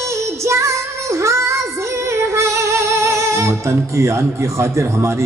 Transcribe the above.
जान हाजिर है। वतन की आन की खातिर हमारी।